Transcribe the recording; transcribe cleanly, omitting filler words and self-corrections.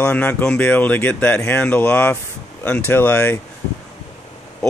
I'm not going to be able to get that handle off until I